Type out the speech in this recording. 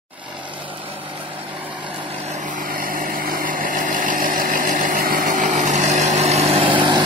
(no speech)